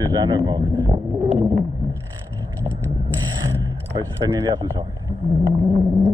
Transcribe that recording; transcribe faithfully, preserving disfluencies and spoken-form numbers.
Das auch noch gemacht. Alles feine Nervensache.